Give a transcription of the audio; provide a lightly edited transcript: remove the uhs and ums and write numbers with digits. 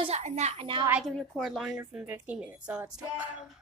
Now I can record longer than 15 minutes, so let's talk.